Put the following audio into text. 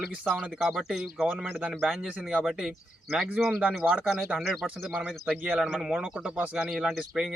తొలగిస్తా ఉన్నది కాబట్టి గవర్నమెంట్ దాన్ని బ్యాన్ చేసింది కాబట్టి మాక్సిమం దాని వాడకాన్ని అయితే 100% మనమైతే తగ్గియాలని. మనం మోనోక్రోటోపాస్ కానీ ఇలాంటి స్ప్రేయింగ్.